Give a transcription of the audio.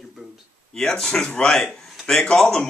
Your boobs. Yes, that's right. They call them.